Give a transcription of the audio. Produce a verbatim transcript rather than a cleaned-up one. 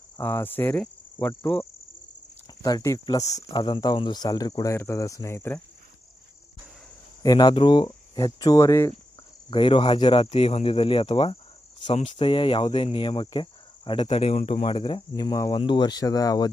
ಸೇರಿ ಒಟ್ಟು thirty plus ಆದಂಥ ಒಂದು ಸ್ಯಾಲ್ರಿ ಕೂಡ ಇರ್ತದೆ ಸ್ನೇಹಿತರೆ. ಏನಾದರೂ ಹೆಚ್ಚುವರಿ ಗೈರು ಹಾಜರಾತಿ ಹೊಂದಿದಲ್ಲಿ ಅಥವಾ ಸಂಸ್ಥೆಯ ಯಾವುದೇ ನಿಯಮಕ್ಕೆ ಅಡೆತಡೆ ಉಂಟು ಮಾಡಿದರೆ ನಿಮ್ಮ ಒಂದು ವರ್ಷದ ಅವಧಿ.